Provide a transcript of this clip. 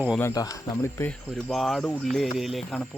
പോകുന്നേട്ടാ. നമ്മളിപ്പോൾ ഒരുപാട് ഉള്ളി ഏരിയയിലേക്കാണ്.